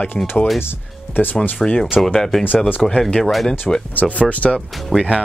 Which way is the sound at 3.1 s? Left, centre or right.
Left.